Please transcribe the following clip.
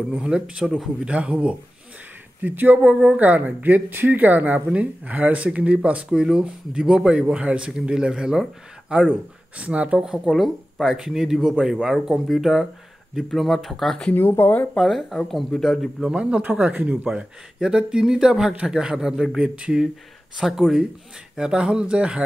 নহ'লে পিছত অসুবিধা হ'ব। তৃতীয় বৰ্গৰ কাৰণে, গ্ৰেড 3ৰ কাৰণে আপুনি higher secondary pass কৰিলেও দিব পাৰিব, হায়াৰ ছেকেণ্ডেৰী লেভেলৰ, আৰু স্নাতকসকলেও প্ৰায়খিনিয়ে দিব পাৰিব, আৰু কম্পিউটাৰ ডিপ্ল'মা থকাখিনিও পাৰে আৰু কম্পিউটাৰ ডিপ্ল'মা নথকাখিনিও পাৰে। ইয়াতে তিনিটা ভাগ থাকে সাধাৰণতে গ্ৰেড 3ৰ চাকৰি। এটা হ'ল যে হায়াৰ